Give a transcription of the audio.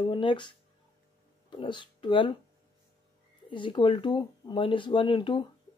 1x plus 12 is equal to minus 1 into।